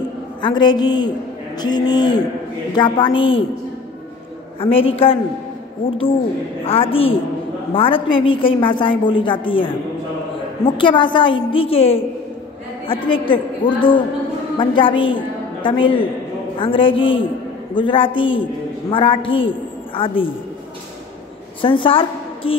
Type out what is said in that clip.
अंग्रेजी, चीनी, जापानी, अमेरिकन, उर्दू आदि। भारत में भी कई भाषाएं बोली जाती हैं। मुख्य भाषा हिंदी के अतिरिक्त उर्दू, पंजाबी, तमिल, अंग्रेजी, गुजराती, मराठी आदि। संसार की।